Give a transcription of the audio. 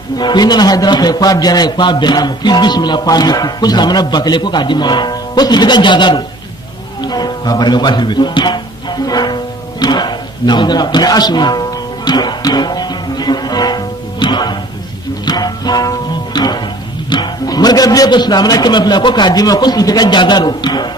Ko i nana Hayidara fɛ, ko a diyara ye, ko a bɛnna ma, k'i bisimila, ko a ni ko silamɛna 1000 ko k'a d'i ma, ko sirifikɛ jaza don. K'a barika ko a sirife. Hayidara kɔni asu. Morikɛ bilen ko silamɛna 200 ko k'a d'i ma, ko sirifikɛ jaza don.